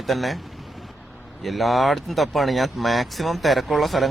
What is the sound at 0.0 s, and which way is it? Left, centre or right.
Speech, centre.